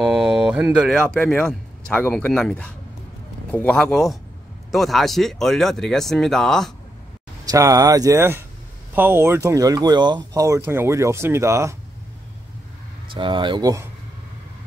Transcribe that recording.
핸들 에어 빼면 작업은 끝납니다. 그거 하고 또 다시 올려드리겠습니다. 자, 이제 파워 오일통 열고요. 파워 오일통에 오일이 없습니다. 자, 요거.